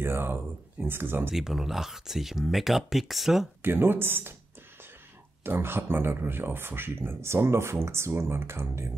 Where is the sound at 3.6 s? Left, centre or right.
Right.